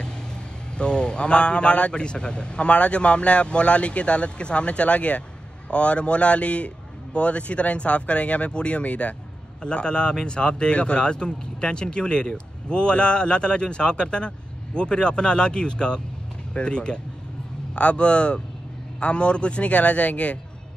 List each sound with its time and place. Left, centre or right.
0.7 s speech: left
9.6 s speech: left